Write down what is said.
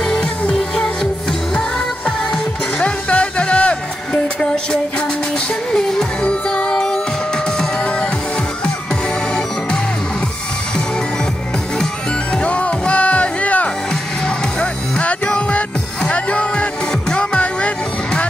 ยังมีแค่ฉันเสมอไป เต้นเต้นเต้น ได้โปรดช่วยทำให้ฉันได้มั่นใจ You were here and you with you my with.